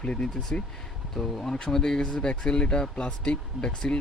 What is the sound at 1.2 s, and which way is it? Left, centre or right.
Speech, centre.